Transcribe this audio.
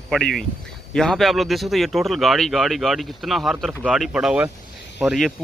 पड़ी हुई। यहाँ पे आप लोग देख सकते हो ये टोटल गाड़ी गाड़ी गाड़ी, कितना हर तरफ गाड़ी पड़ा हुआ है। और ये।